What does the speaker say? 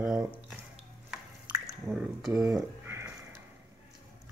Out real good.